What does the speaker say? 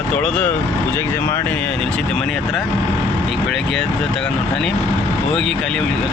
ತೊಳೆದು ಪೂಜೆ ಗೀಜೆ ಮಾಡಿ ನಿಲ್ಸಿದ್ದೆ ಮನೆ ಹತ್ರ. ಈಗ ಬೆಳಗ್ಗೆ ಎದ್ದು ತಗೊಂಡು ಹೊಂಟಾನಿ. ಹೋಗಿ ಕಲಿ.